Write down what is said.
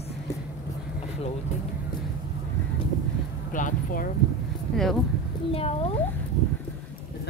A floating platform? No. No.